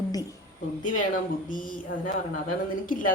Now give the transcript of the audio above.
ബുദ്ധി. ബുദ്ധി വേണം, ബുദ്ധി. അതിനാ പറയണത്. അതാണ് നിനക്കില്ല.